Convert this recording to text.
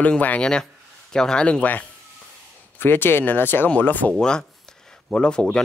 Lưng vàng nha anh em, keo thái lưng vàng. Phía trên là nó sẽ có một lớp phủ đó, một lớp phủ cho.